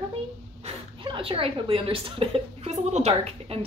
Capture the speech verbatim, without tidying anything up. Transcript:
Really? I'm not sure I totally understood it. It was a little dark and